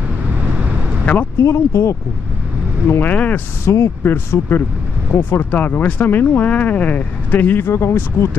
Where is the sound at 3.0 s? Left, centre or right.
Left.